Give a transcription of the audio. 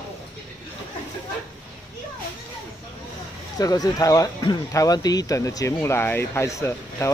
这个是台湾第一等的节目来拍摄，台湾。